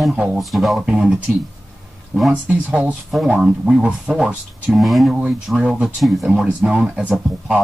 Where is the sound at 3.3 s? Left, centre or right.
Centre.